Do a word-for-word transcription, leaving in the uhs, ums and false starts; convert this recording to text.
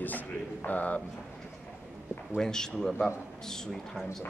Um, went through about three times of.